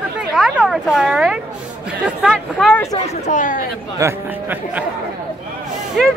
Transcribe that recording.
The thing, I'm not retiring. Just Matt Carosel's retiring. You